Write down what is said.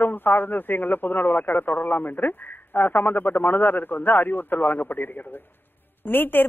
சார்ந்த விஷயங்கள்ல பொதுநல வழக்காக தொடரலாம் என்று சம்பந்தப்பட்ட மனுதாரருக்கு வந்து அறிவுறுத்தல் வழங்கப்பட்டிருக்கிறது. நீட் தேர்வு.